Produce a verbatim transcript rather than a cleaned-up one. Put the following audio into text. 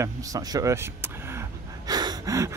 It's not shush.